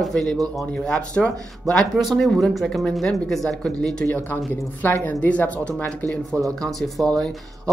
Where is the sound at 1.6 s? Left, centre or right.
Centre.